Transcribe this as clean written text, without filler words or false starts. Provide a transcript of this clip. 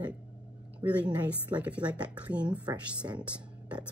Really nice, like if you like that clean, fresh scent, that's